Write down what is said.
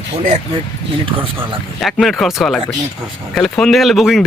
ফোনে 1 মিনিট খরচ করা লাগবে। 1 মিনিট খরচ করা লাগবে। 1 মিনিট খরচ করা। খালি ফোন দিয়ে খালি বুকিং।